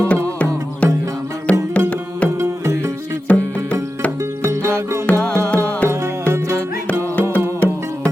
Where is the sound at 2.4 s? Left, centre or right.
Right.